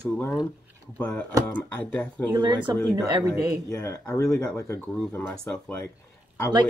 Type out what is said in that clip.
To learn, but I definitely You learn something new every day. Yeah, I really got like a groove in myself. Like I Like